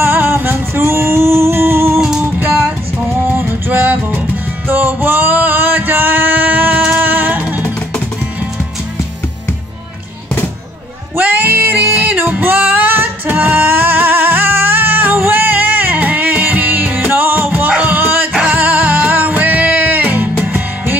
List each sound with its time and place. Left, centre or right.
0.0 s music: right
3.1 s music: right
11.1 s music: right